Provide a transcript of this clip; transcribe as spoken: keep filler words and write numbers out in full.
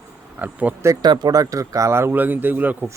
আর প্রত্যেকটা প্রোডাক্টের কালারগুলো কিন্তু এগুলোর খুব।